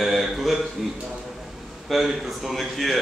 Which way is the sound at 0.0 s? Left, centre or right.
Centre.